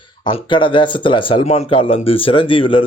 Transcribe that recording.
அக்கட தேசத்தில் சல்மான் கான்லேருந்து சிரஞ்சீவிலேருந்து.